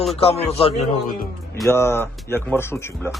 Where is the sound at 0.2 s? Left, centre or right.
Centre.